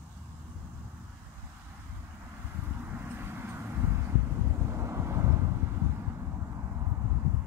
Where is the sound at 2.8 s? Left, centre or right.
Right.